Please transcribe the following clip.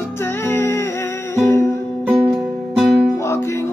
Day, walking.